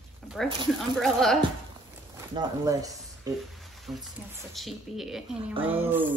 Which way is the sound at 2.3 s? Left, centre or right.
Centre.